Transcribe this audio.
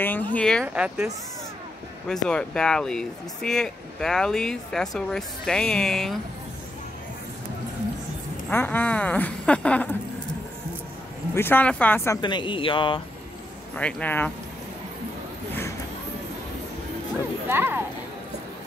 Here at this resort, Bally's. You see it? Bally's. That's where we're staying. We trying to find something to eat, y'all, right now. What is that?